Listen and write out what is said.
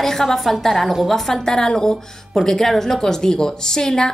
Pareja va a faltar algo, va a faltar algo, porque claro, es lo que os digo, Sheila.